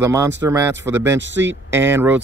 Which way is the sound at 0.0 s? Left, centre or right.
Centre.